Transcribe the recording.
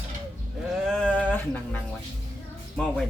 Năng năng wai. Mâo wai.